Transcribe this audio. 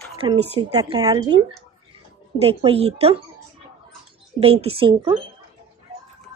Camiseta Calvin de cuellito, 25.